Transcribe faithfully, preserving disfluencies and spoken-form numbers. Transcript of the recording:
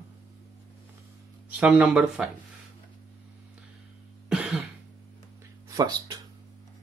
Sum number five. First.